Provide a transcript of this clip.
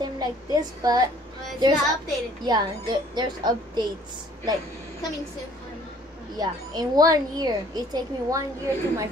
Same like this, but it's not updated. Yeah, there's updates like coming soon. Yeah, in 1 year. It takes me 1 year to my.